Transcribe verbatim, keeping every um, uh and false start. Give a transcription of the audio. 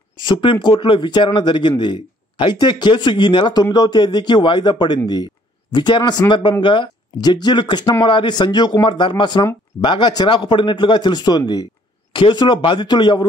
సుప్రీంకోర్టులో విచారణ జరిగింది. అయితే కేసు ఈ నెల తొమ్మిదవ తేదీకి వాయిదా పడింది. విచారణ సందర్భంగా జడ్జీలు కృష్ణమురారి, సంజీవ్ కుమార్ ధర్మాసనం బాగా చిరాకు పడినట్లుగా తెలుస్తోంది. కేసులో బాధితులు ఎవరు?